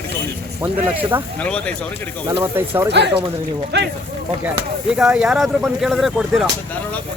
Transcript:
1,45,000 ಹಿಡ್ಕೊಂಬಂದ್ರಿ ನೀವು. ಓಕೆ, ಈಗ ಯಾರಾದರೂ ಬಂದು ಕೇಳಿದ್ರೆ ಕೊಡ್ತೀರಾ? ಧಾರಾಳ.